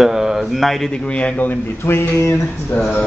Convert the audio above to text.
The 90-degree angle in between, the